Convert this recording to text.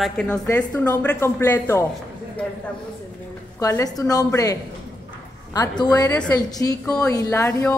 Para que nos des tu nombre completo. ¿Cuál es tu nombre? Ah, tú eres el chico Hilario.